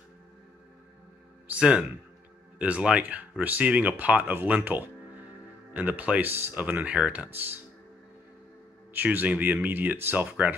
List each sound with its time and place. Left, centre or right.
1.5 s speech: centre
8.9 s speech: right